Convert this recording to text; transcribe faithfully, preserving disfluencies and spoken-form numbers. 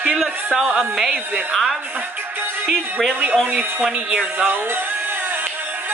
He looks so amazing. I'm, he's really only twenty years old.